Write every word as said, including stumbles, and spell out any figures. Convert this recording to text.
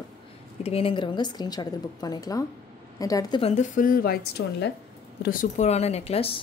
இது வேணுங்கிறவங்க ஸ்க்ரீன்ஷாட் எடுத்து புக் பண்ணிக்கலாம். அண்ட் அடுத்து வந்து ஃபுல் ஒயிட் ஸ்டோனில் ஒரு சூப்பரான நெக்லஸ்.